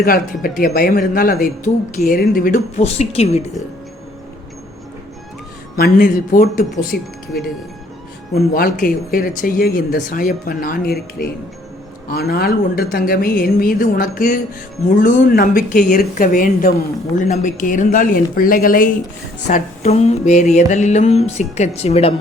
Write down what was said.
எதிர்காலத்தை பற்றிய பயம் இருந்தால் அதை தூக்கி எறிந்து விடு, பொசுக்கி விடு, மண்ணில் போட்டு பொசுக்கி விடு. உன் வாழ்க்கையை உயரச் செய்ய இந்த சாயப்பா நான் இருக்கிறேன். ஆனால் ஒன்று தங்கமே, என் மீது உனக்கு முழு நம்பிக்கை இருக்க வேண்டும். முழு நம்பிக்கை இருந்தால் என் பிள்ளைகளை சற்றும் வேறு எதிலும் சிக்கச் விட.